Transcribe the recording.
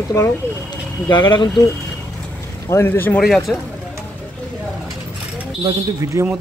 করতে পারো। জায়গাটা কিন্তু আমাদের নির্দেশে মোড়েই আছে। তোমরা কিন্তু ভিডিওর মধ্যে।